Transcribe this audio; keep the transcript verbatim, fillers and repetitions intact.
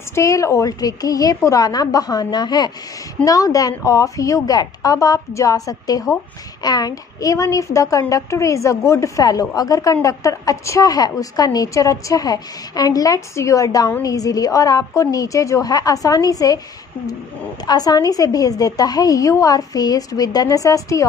Stale old trick, ये पुराना बहाना है। Now then off you get, अब आप जा सकते हो। And even if the conductor is a good fellow, अगर कंडक्टर अच्छा है, उसका नेचर अच्छा है, and lets you down easily, और आपको नीचे जो है आसानी से आसानी से भेज देता है। You are faced with the necessity.